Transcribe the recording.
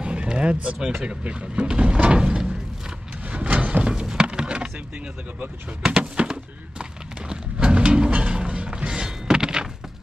That's when you take a pickup. The same thing as like a bucket truck.